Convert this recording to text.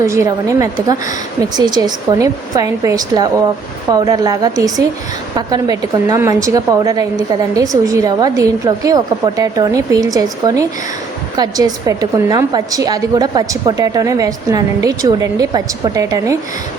సూజీ రవ్వని మెత్తగా మిక్సీ చేసుకొని ఫైన్ పేస్ట్లా పౌడర్ లాగా తీసి పక్కన పెట్టుకుందాం. మంచిగా పౌడర్ అయింది కదండి సూజీ రవ్వ. దీంట్లోకి ఒక పొటాటోని పీల్ చేసుకొని కట్ చేసి పెట్టుకుందాం. అది కూడా పచ్చి పొటాటోనే వేస్తున్నానండి. చూడండి, పచ్చి పొటాటోని.